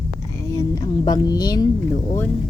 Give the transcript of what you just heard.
Ayan ang bangin doon.